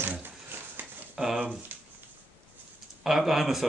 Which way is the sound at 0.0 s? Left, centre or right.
Right.